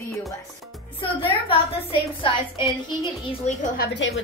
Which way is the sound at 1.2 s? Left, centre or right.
Left.